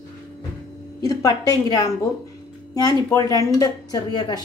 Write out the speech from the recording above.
ഇത് പട്ടയും ഗ്രാമ്പും ഞാനിപ്പോൾ 2 ചെറിയ.